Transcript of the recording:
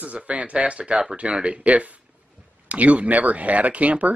This is a fantastic opportunity. If you've never had a camper,